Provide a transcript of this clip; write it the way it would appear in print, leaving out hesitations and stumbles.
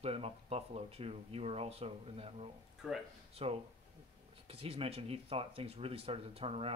Split them up with Buffalo too. You were also in that role. Correct. So, because he's mentioned he thought things really started to turn around.